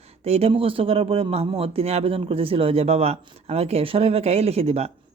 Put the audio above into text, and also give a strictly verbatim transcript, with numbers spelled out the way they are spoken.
তো এটা মুখস্থ করার পরে মাহমুদ তিনি আবেদন করতেছিল যে বাবা, আমাকে শরফে কাই লিখে দিবা।